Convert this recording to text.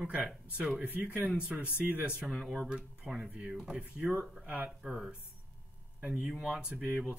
Okay, so if you can sort of see this from an orbit point of view, if you're at Earth and you want to be able